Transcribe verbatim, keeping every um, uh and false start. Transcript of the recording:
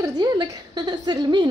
ديالك، سر المهنة.